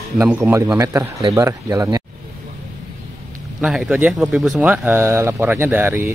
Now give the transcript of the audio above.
6,5 meter lebar jalannya. Nah, itu aja Bapak Ibu semua laporannya dari